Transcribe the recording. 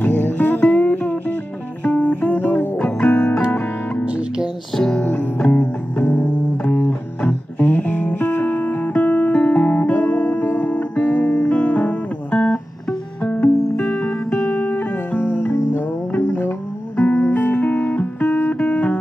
Yeah, no, just can't see. No, no, no, no. No, no, no.